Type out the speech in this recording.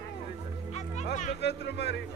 Asta pentru Mari.